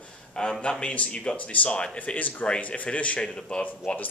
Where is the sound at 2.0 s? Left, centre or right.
Left.